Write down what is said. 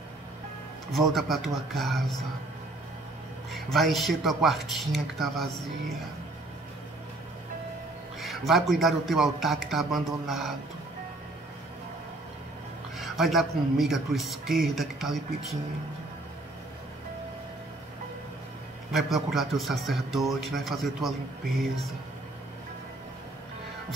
Volta para tua casa. Vai encher tua quartinha que está vazia. Vai cuidar do teu altar que está abandonado. Vai dar comida à tua esquerda que está ali pedindo. Vai procurar teu sacerdote, vai fazer tua limpeza.